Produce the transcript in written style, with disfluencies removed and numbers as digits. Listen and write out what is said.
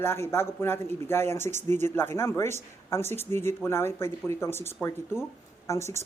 Lucky, bago po natin ibigay ang 6-digit lucky numbers, ang 6-digit po namin pwede po rito ang 642, ang 6.